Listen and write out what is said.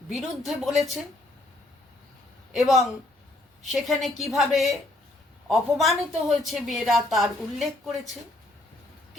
বিরুদ্ধে বলেছে এবং সেখানে কিভাবে অপমানিত হয়েছে মেয়েরা তার উল্লেখ করেছে।